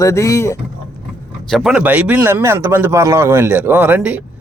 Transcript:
అది చెప్పండి. బైబిల్ నమ్మి ఎంతమంది పరలోకం వెళ్ళారు? రండి.